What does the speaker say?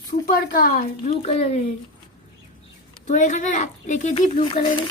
Super car blue কালারের। তোর এখানে রেখে দিই ব্লু কালারের।